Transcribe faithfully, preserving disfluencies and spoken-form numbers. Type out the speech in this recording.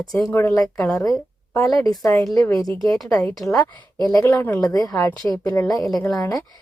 പച്ചയും കൂടെയുള്ള കളറ്, പല ഡിസൈനിൽ വെരിഗേറ്റഡ് ആയിട്ടുള്ള ഇലകളാണുള്ളത്. ഹാർട്ട് ഷേപ്പിലുള്ള ഇലകളാണ്.